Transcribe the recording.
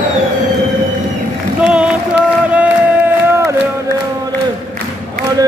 Donc allez, allez, allez, allez, allez.